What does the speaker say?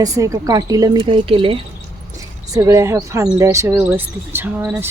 असं एका काठीला मी काय केले, सगळ्या ह्या फांद्या अशा व्यवस्थित छान अशा.